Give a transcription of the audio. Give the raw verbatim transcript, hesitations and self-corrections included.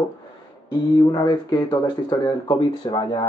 Y una vez que toda esta historia del COVID se vaya